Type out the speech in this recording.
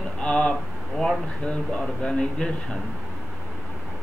Of World Health Organization.